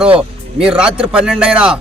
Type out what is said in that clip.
మీరు రాత్రి 12 అయినా.